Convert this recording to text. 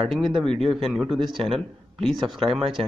Starting with the video, if you are new to this channel, please subscribe my channel.